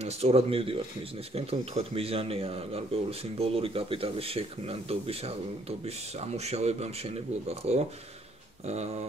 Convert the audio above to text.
სწორად მივდივართ მიზნისკენ, თუ ვთქვათ, მიზანია გარკვეული სიმბოლური კაპიტალის შექმნა, ნდობის ამუშავება, მშენებლობა, ხო?